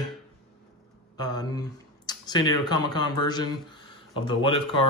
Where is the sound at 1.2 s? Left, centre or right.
Centre.